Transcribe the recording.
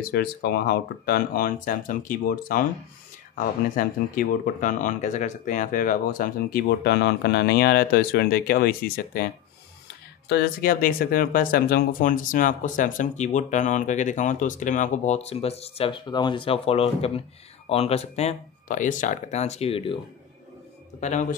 इस वीडियो सिखाऊंगा how to turn on Samsung keyboard sound. आप अपने सैमसंग कीबोर्ड को टर्न ऑन कैसे कर सकते हैं, या फिर अगर आपको Samsung keyboard turn on करना नहीं आ रहा है तो इस वीडियो देख के आप वही सीख सकते हैं। तो जैसे कि आप देख सकते हैं मेरे पास सैमसंग का फ़ोन, जिसमें आपको Samsung keyboard turn on करके दिखाऊंगा। तो उसके लिए मैं आपको बहुत सिंपल स्टेप्स बताऊंगा जिसे आप फॉलो करके अपने ऑन कर सकते हैं। तो आइए स्टार्ट करते हैं आज की वीडियो। तो पहले मैं कुछ